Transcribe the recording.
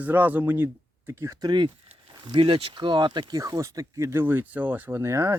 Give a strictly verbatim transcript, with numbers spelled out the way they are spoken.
Зразу мені таких три білячка, таких ось такі, дивіться, ось вони, а.